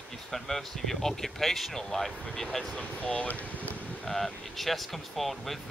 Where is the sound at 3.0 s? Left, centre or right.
Left.